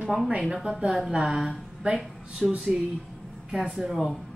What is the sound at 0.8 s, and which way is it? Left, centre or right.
Speech, centre.